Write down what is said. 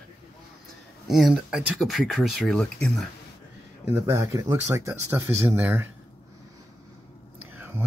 And I took a precursory look in the back, and it looks like that stuff is in there.